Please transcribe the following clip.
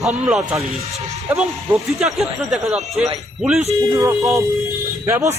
হামলা চালিয়েছে এবং প্রতিটা ক্ষেত্রে দেখা যাচ্ছে পুলিশ কোনো রকম ব্যবস্থা।